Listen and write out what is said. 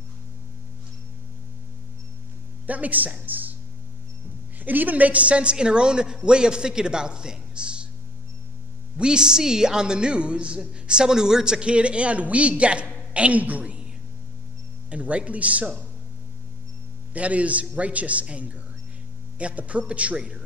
That makes sense. It even makes sense in our own way of thinking about things. We see on the news someone who hurts a kid and we get angry. And rightly so. That is righteous anger at the perpetrator.